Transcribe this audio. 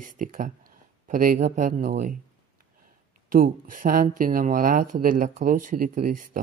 Prega per noi. Tu, santo innamorato della croce di Cristo.